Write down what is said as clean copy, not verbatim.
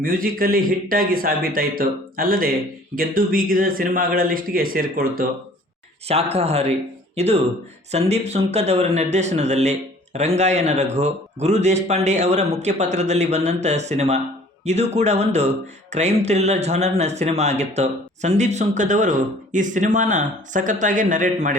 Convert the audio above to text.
Musically ಹಿಟ್ಟಾಗಿ ಸಾಬೀತಾಯಿತು. ಅಲ್ಲದೆ ಗೆದ್ದು ಬೀಗಿದ ಸಿನಿಮಾಗಳ ಲಿಸ್ಟ್ಗೆ ಸೇರಿಕೊಳ್ತು. ಶಾಕಾಹಾರಿ ಇದು ಸಂದೀಪ್ ಸುಂಕದ್ ಅವರ ನಿರ್ದೇಶನದಲ್ಲಿ ರಂಗಾಯಣ ರಘು, ಗುರು ದೇಶಪಾಂಡೆ ಅವರ ಮುಖ್ಯ ಪಾತ್ರದಲ್ಲಿ ಬಂದಂಥ ಸಿನಿಮಾ. ಇದು ಕೂಡ ಒಂದು ಕ್ರೈಮ್ ಥ್ರಿಲ್ಲರ್ ಜಾನರ್ನ ಸಿನಿಮಾ ಆಗಿತ್ತು. ಸಂದೀಪ್ ಸುಂಕದ್ ಅವರು ಈ ಸಿನಿಮಾನ ಸಖತ್ತಾಗಿ ನರೇಟ್ ಮಾಡಿದ್ದಾರೆ.